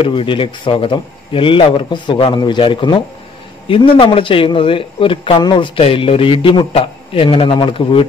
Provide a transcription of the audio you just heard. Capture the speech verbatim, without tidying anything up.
ഒരു വീഡിയോയിലേക്ക് സ്വാഗതം. എല്ലാവർക്കും സുഖമാണെന്ന് വിചാരിക്കുന്നു. ഇന്ന് നമ്മൾ ചെയ്യുന്നത് ഒരു കണ്ണൂർ സ്റ്റൈലിൽ ഒരു ഇടിമുട്ട എങ്ങനെ നമ്മൾക്ക് വീട്ടിൽ